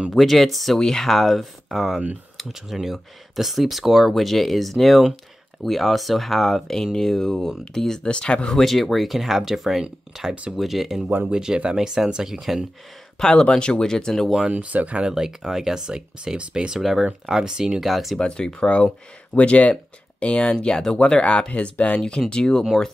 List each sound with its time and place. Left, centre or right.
0.1 s speech: centre
8.0 s speech: centre
8.5 s speech: centre
13.2 s speech: centre
14.5 s speech: right
15.1 s speech: centre
16.8 s speech: centre
17.8 s speech: centre
18.2 s speech: centre